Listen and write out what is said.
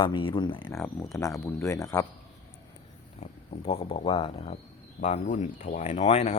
มีรุ่นไหนนะครับโมทนาบุญด้วยนะครับ หลวงพ่อก็บอกว่านะครับ บางรุ่นถวายน้อยนะครับ